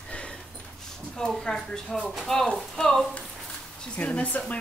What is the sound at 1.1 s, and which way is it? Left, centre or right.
Speech, centre.